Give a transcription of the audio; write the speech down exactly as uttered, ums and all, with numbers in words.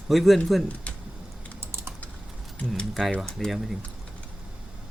เฮ้ยเพื่อนเพื่อน อืมไกลว่ะระยะไม่ถึง